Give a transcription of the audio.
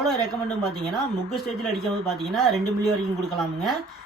ரெக்கமெண்டும் பார்த்தீங்கன்னா முக்கு ஸ்டேஜில் அடிக்கும் போது பார்த்தீங்கன்னா 2 மில்லி வரைக்கும் கொடுக்கலாமுங்க.